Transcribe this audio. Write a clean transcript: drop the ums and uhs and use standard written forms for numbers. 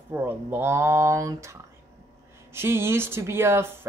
For a long time. She used to be a